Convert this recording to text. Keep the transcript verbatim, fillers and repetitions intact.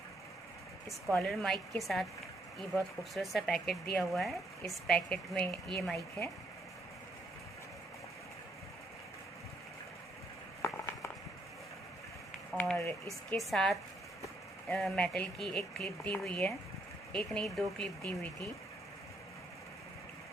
इस collar mic के साथ ये बहुत खूबसूरत सा पैकेट दिया हुआ है। इस पैकेट में ये माइक है। और इसके साथ मेटल की एक क्लिप दी हुई है, एक नहीं दो क्लिप दी हुई थी।